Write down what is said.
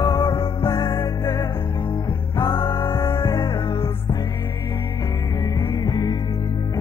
A magnet, I am steel.